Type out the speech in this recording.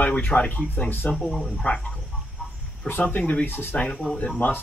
We try to keep things simple and practical. For something to be sustainable, it must